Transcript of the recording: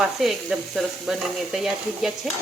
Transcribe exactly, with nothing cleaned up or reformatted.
પાસે એકદમ સરસ બનીને તૈયાર થઈ ગયા છે.